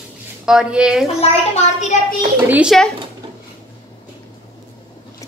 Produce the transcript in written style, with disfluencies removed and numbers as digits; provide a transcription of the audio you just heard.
और ये लाइट मारती रहती रीश है।